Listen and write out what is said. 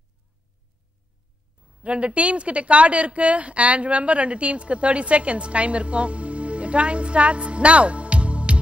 ரெண்டு டீம்ஸ் கிட்ட கார்டு இருக்கு. அண்ட் ரிமெம்பர், ரெண்டு டீம்ஸ்க்கு 30 செகண்ட்ஸ் டைம் இருக்கும். Your time starts now.